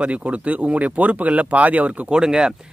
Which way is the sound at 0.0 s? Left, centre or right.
Right.